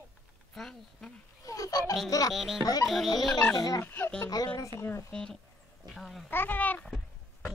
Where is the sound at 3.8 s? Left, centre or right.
Left.